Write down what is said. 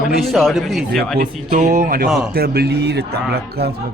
Malaysia dia beli. Dia Siap ada potong, ada hotel beli, letak belakang semua.